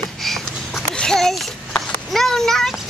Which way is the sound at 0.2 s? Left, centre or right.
Centre.